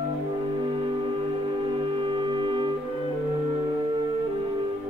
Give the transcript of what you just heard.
(no speech)